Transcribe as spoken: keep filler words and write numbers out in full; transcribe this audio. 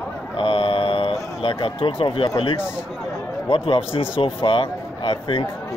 Uh, like I told some of your colleagues, what we have seen so far, I think.